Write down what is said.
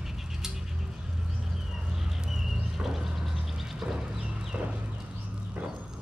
(no speech)